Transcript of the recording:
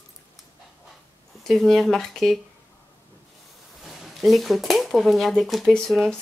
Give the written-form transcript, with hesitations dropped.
De venir marquer les côtés pour venir découper selon